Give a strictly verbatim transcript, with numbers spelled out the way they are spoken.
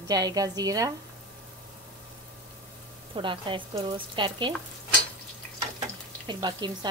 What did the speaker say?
जाएगा ज़ीरा। थोड़ा सा इसको रोस्ट करके फिर बाकी मसाले।